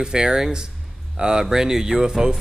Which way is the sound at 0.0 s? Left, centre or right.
Centre.